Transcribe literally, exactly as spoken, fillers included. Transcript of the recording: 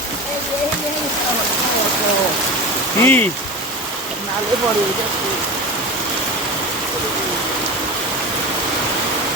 কি? নালে পরে।